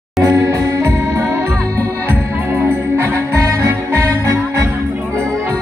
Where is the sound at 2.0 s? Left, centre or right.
Right.